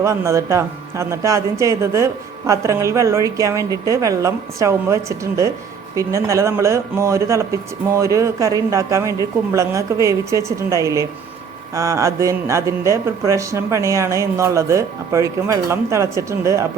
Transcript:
വന്നത് കേട്ടോ. എന്നിട്ട് ആദ്യം ചെയ്തത് പാത്രങ്ങളിൽ വെള്ളം ഒഴിക്കാൻ വേണ്ടിയിട്ട് വെള്ളം സ്റ്റൗമ്മ വെച്ചിട്ടുണ്ട്. പിന്നെ ഇന്നലെ നമ്മൾ മോര് കറി ഉണ്ടാക്കാൻ വേണ്ടി കുമ്പളങ്ങൊക്കെ വേവിച്ച് വെച്ചിട്ടുണ്ടായില്ലേ, അതിന്റെ പ്രിപ്പറേഷൻ പണിയാണ് ഇന്നുള്ളത്. അപ്പോഴേക്കും വെള്ളം തിളച്ചിട്ടുണ്ട്. അപ്പോൾ